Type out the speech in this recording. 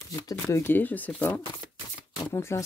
J'ai peut-être bugué, je sais pas. Par contre, là,